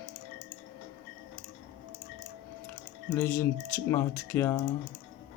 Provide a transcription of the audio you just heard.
Legend çıkma artık ya.